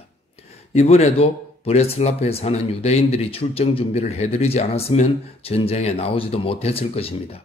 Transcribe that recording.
이번에도 브레슬라프에 사는 유대인들이 출정 준비를 해드리지 않았으면 전쟁에 나오지도 못했을 것입니다.